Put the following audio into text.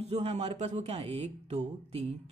जो है हमारे पास वो क्या है, 1 2 3।